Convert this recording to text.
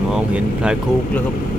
มองเห็นพลายโคกแล้วครับ